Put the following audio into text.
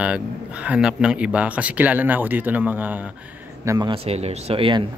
Hanap ng iba kasi kilala na ako dito ng mga sellers. So ayan.